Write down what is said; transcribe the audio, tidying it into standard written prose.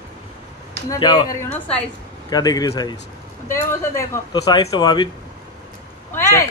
मैं देख रही हूँ ना साइज। क्या देख रही है साइज? देखो उसे देखो। तो साइज तो वहाँ भी। ओए।